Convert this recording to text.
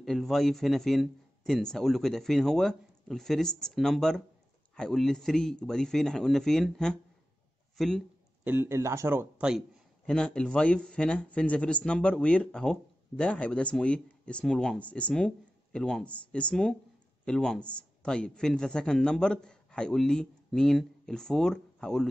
ال five هنا فين؟ Tens. هقول له كده فين هو ال first number؟ هيقول لي 3، يبقى دي فين؟ إحنا قلنا فين؟ ها، في العشرات. طيب هنا ال five هنا فين the first number؟ Where؟ اهو ده هيبقى ده اسمه إيه؟ اسمه ال ones، اسمه ال ones، اسمه ال ones. طيب فين the second number؟ هيقول لي مين؟ ال four. هقول له.